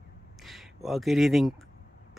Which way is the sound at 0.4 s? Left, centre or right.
Centre.